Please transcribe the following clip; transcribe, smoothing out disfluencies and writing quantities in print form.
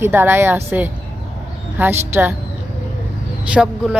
কি দাঁড়ায় আছে হাঁসটা, সবগুলো।